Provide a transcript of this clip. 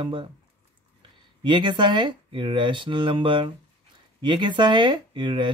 Number. ये कैसा है? Irrational number. ये कैसा है?